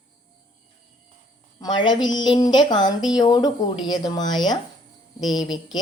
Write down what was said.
മഴവില്ലിന്റെ കാന്തിയോടു കൂടിയതുമായ ദേവിക്ക്.